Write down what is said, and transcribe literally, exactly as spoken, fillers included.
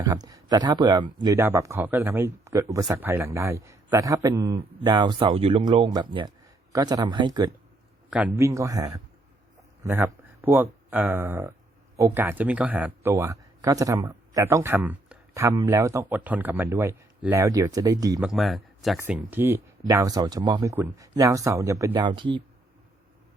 นะครับ แต่ถ้าเผื่อหรือดาวบาปเคราะห์ก็จะทำให้เกิดอุปสรรคภายหลังได้ แต่ถ้าเป็นดาวเสาร์อยู่โล่งๆแบบเนี้ยก็จะทำให้เกิด การวิ่งเข้าหา นะครับ พวก โอกาสจะวิ่งเข้าหาตัว ก็จะทำแต่ต้องทำทำแล้วต้องอดทนกับมันด้วย แล้วเดี๋ยวจะได้ดีมากๆ จากสิ่งที่ดาวเสาร์จะมอบให้คุณ ดาวเสาร์เนี่ยเป็นดาวที่